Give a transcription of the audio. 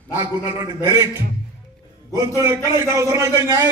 నాకున్నటువంటి మెరిట్ గొంతులు ఎక్కడైతే అవసరమైతే న్యాయ.